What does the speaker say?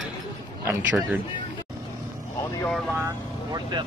I'm triggered. On the yard line, 4 step.